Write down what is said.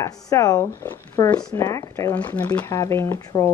So for a snack, Jylan's gonna be having troll